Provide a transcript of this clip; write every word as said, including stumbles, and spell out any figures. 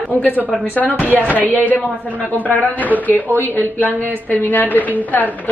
Un queso parmesano y hasta ahí ya iremos a hacer una compra grande porque hoy el plan es terminar de pintar.